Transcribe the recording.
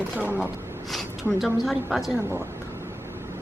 틀어놔도 점점 살이 빠지는 것 같아.